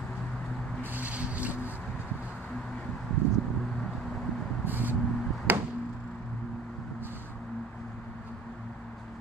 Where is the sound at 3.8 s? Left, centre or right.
Centre.